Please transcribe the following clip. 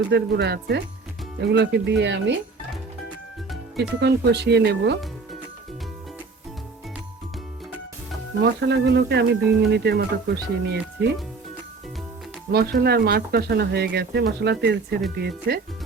হলুদের গুঁড়া আছে, এগুলোকে দিয়ে আমি কিছুক্ষণ কষিয়ে নেব। মশলাগুলোকে আমি 2 মিনিটের মতো কষিয়ে নিয়েছি। মশলা আর মাছ কষানো হয়ে গেছে, মশলা তেল ছেড়ে দিয়েছে।